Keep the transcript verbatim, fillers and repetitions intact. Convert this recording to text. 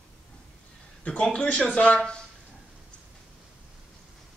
The conclusions are.